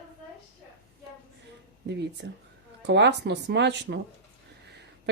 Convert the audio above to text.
Дивіться, класно, смачно.